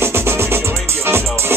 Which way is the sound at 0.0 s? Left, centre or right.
Right.